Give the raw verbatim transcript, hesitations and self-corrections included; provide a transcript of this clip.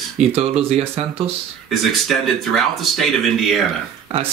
Y todos los días santos is extended throughout the state of Indiana. Ha.